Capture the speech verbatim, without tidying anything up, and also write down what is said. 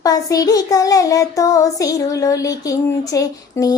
పసిడి కలలతో సిరులొలికించే నీ.